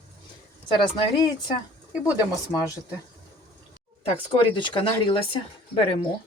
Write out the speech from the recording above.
Зараз нагріється і будемо смажити. Так, сковорідочка нагрілася, беремо.